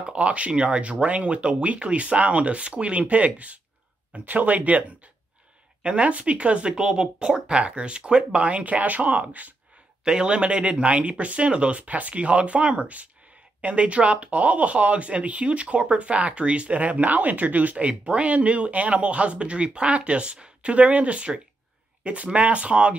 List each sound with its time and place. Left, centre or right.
0.0 s speech: right
5.8 s speech: right
6.8 s speech: centre; by 9.5 s right
10.0 s speech: right
17.8 s speech: right